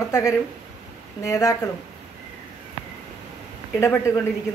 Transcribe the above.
പ്രവർത്തകരും നേതാക്കളും ഇടപെട്ടുകൊണ്ടിരിക്കുന്നു.